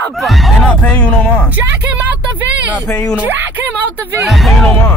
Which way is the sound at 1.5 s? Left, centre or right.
Right.